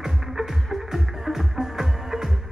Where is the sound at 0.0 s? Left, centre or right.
Centre.